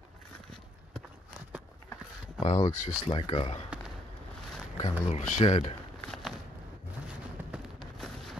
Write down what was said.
Wow, it looks just like a kind of little shed.